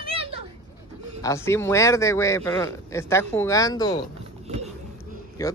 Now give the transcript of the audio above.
Así muerde, güey, pero está jugando. Yo.